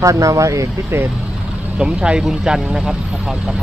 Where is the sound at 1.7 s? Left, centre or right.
Centre.